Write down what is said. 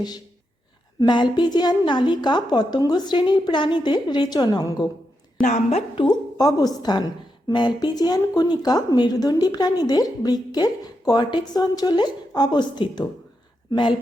Malpighian নালিকা পতঙ্গ শ্রেণীর প্রাণীদের রেচন অঙ্গ। নাম্বার 2, অবস্থান। ম্যালপিজিয়ান কণিকা মেরুদণ্ডী প্রাণীদের বৃক্কের কর্টেক্স অঞ্চলে অবস্থিত।